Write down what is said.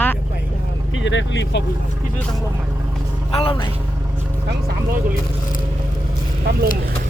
พี่จะได้รีบเข้าบึงพี่ซื้อทั้งลมใหม่ เอาลำไหน ทั้ง300กว่าลิตรปั๊มลม.